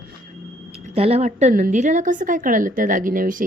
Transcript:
त्याला वाटतं नंदिनीला कसं काय कळालं त्या दागिन्याविषयी?